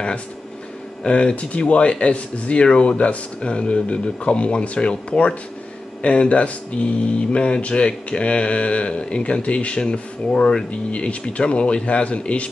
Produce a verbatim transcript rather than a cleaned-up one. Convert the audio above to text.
Fast. Uh, T T Y S zero, that's uh, the, the, the COM one serial port, and that's the magic uh, incantation for the H P terminal. It has an H